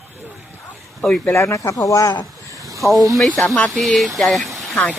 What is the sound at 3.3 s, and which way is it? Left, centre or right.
Speech, centre.